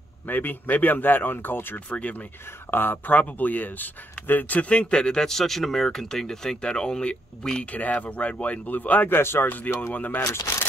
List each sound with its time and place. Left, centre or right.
0.3 s speech: left
1.9 s speech: left
2.7 s speech: left; by 7.6 s centre
7.7 s speech: left
9.1 s speech: left
9.9 s speech: left